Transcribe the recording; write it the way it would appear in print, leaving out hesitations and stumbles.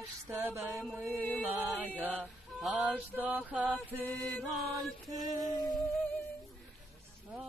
Ж тебе, милая, аж до хатиноньки.